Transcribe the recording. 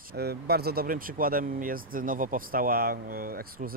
Bardzo dobrym przykładem jest nowo powstała ekskluzywna.